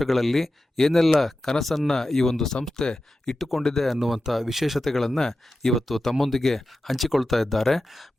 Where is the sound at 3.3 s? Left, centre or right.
Centre.